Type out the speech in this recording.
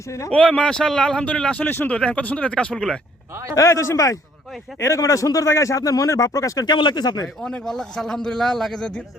ও মাশাআল্লাহ, আলহামদুলিল্লাহ, আসলে সুন্দর। দেখেন কত সুন্দর লাগছে কাশফুলগুলো। এই জসিম ভাই, এরকম একটা সুন্দর জায়গায় এসে আপনার মনের ভাব প্রকাশ করেন, কেমন লাগতেছে আপনার? অনেক ভালো লাগছে, আলহামদুলিল্লাহ। লাগে যে।